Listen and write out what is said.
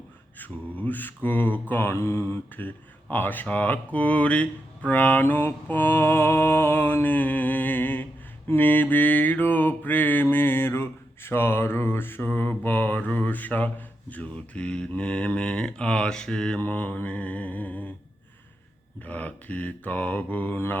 শুষ্ক কণ্ঠে আশা করি প্রাণপণে, নিবিড় প্রেমের সরস বরষা যদি নেমে আসে মনে। ডাকি তব।